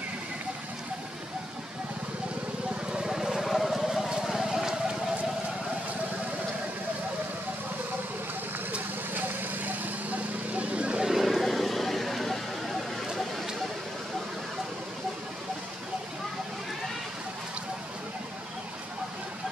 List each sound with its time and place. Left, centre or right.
2.7 s vehicle: right
3.4 s vehicle: centre
9.1 s vehicle: right
10.5 s vehicle: right
11.0 s a sound: centre
11.2 s vehicle: centre